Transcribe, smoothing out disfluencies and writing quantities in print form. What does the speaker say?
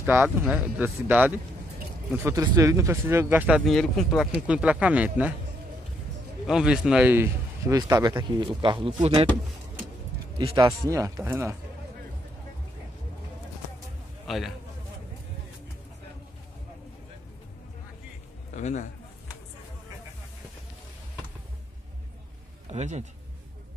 Estado, né, da cidade. Quando for transferido, não precisa gastar dinheiro com emplacamento, né? Vamos ver se nós. Deixa eu ver se está aberto aqui o carro por dentro. Está assim, ó, tá vendo? Olha. Tá vendo? Tá vendo, gente?